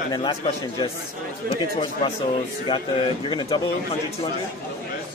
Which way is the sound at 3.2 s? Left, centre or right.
Centre.